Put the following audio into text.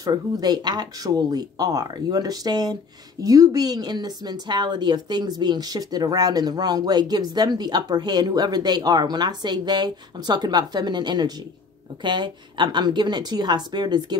For who they actually are. You understand? You being in this mentality of things being shifted around in the wrong way gives them the upper hand, whoever they are. When I say they, I'm talking about feminine energy. Okay? I'm giving it to you how spirit is giving.